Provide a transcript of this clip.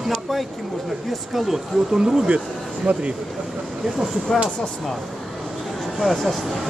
На пайке можно без колодки. Вот он рубит, смотри, это сухая сосна. Сухая сосна.